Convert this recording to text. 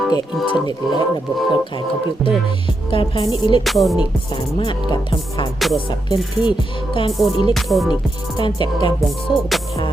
แก่อินเทอร์เน็ตและระบบเครือข่ายคอมพิวเตอร์ การพาณิชย์อิเล็กทรอนิกส์สามารถกระทำผ่านโทรศัพท์เคลื่อนที่ การโอนอิเล็กทรอนิกส์ การจัดการห่วงโซ่อุปทา